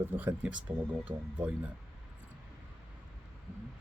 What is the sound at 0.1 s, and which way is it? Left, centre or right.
Speech, right.